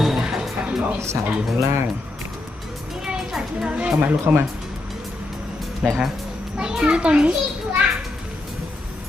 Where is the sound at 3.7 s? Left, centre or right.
Right.